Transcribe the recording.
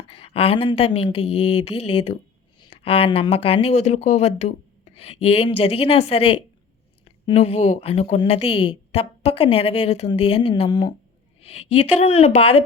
ఆనందం ఇంక ఏదీ లేదు. ఆ నమ్మకాన్ని వదులుకోవద్దు. ఏం జరిగినా సరే నువ్వు అనుకున్నది తప్పక నెరవేరుతుంది అని నమ్ము. ఇతరులను బాధ.